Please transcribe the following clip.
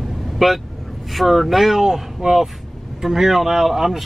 But for now, well, from here on out, I'm just